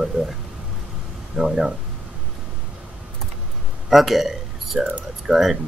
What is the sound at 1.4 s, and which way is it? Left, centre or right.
Speech, centre.